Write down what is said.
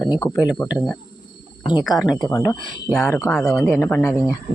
பண்ணி குப்பையில் போட்டுருங்க. எக்காரணத்தை கொண்டும் யாருக்கும் அதை வந்து என்ன பண்ணாதீங்க.